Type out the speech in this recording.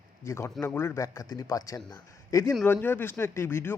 যে ঘটনাগুলির ব্যাখ্যা তিনি পাচ্ছেন না। এদিন রঞ্জয় বিষ্ণু একটি ভিডিও